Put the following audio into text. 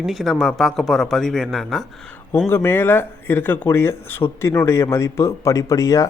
இன்றைக்கி நம்ம பார்க்க போகிற பதிவு என்னன்னா, உங்கள் மேலே இருக்கக்கூடிய சொத்தினுடைய மதிப்பு படிப்படியாக